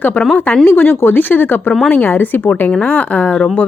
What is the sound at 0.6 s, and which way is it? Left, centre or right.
A woman's voice, left.